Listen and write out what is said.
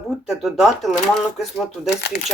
Забудьте додати лимонну кислоту, десь пів.